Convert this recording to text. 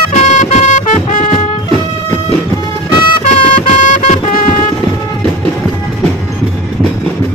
(no speech)